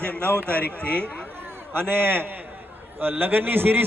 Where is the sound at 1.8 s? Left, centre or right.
Right.